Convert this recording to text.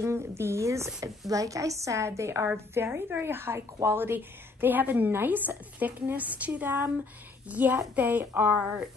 These, like I said, they are very, very high quality. They have a nice thickness to them, yet they are